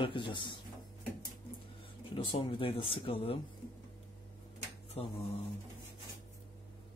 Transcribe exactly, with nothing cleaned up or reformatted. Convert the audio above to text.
Bırakacağız. Şöyle son vidayı da sıkalım. Tamam.